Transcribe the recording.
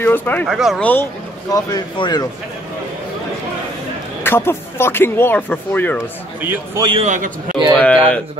Euros, Barry? I got a roll, coffee, €4. Cup of fucking water for €4. For €4, I got some. Yeah,